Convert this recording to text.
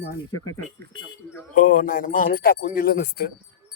शकत असतं. हो, नाही ना, माणूस टाकून दिलं नसतं.